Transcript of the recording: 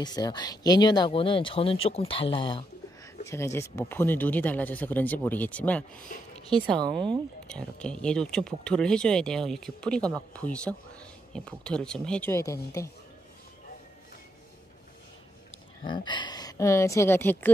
모르겠어요. 예년하고는 저는 조금 달라요. 제가 이제 뭐 보는 눈이 달라져서 그런지 모르겠지만 희성, 자, 이렇게 얘도 좀 복토를 해줘야 돼요. 이렇게 뿌리가 막 보이죠? 복토를 좀 해줘야 되는데, 제가 댓글.